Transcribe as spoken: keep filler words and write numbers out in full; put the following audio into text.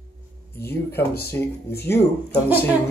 You come to see, if you come to see